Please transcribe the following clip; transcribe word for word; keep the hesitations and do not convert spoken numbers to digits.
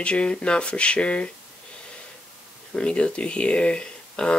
Not for sure. Let me go through here. Um,